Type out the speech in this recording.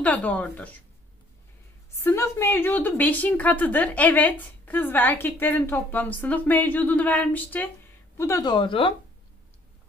Bu da doğrudur. Sınıf mevcudu 5'in katıdır. Evet. Kız ve erkeklerin toplamı sınıf mevcudunu vermişti. Bu da doğru.